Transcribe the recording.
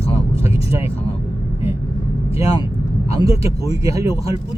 강하고 자기 주장이 강하고, 예. 그냥 안 그렇게 보이게 하려고 할 뿐.